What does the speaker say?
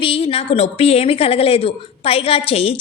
నాకు నొప్పి ఏమీ కలగలేదు. పైగా చెయ్యి.